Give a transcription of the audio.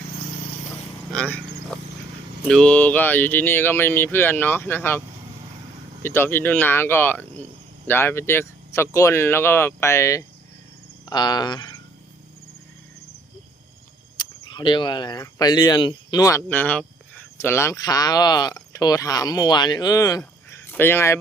อ่ะ ดูก็อยู่ที่นี่ก็ไม่มีเพื่อนเนาะนะครับ พี่ต่อพี่ดุนาก็ ย้ายไปที่สกลแล้วก็ไป เขาเรียกว่าอะไรนะไปเรียนนวดนะครับ ส่วนร้านค้าก็โทรถามเมื่อวานนี้เออเป็นยังไง